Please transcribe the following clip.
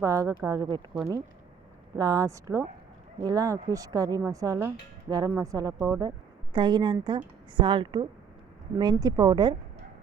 బాగా కాగబెట్టుకొని లాస్ట్లో ఇలా fish curry masala, garam masala powder, తగినంత సాల్టు, మెంతి పౌడర్.